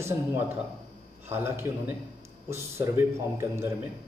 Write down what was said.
हुआ था। हालांकि उन्होंने उस सर्वे फॉर्म के अंदर में।